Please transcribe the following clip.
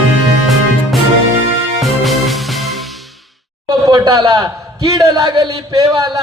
पोटाला, कीड लागली पेवाला.